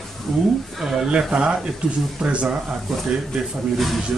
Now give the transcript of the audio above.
Où l'État est toujours présent à côté des familles religieuses.